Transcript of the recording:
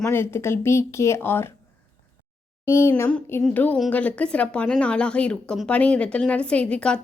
எழுத்துக்கள் BKR. மீனம், இன்று உங்களுக்கு சிறப்பான நாளாக இருக்கும். பணியிடத்தில் நற்செய்தி காத்து.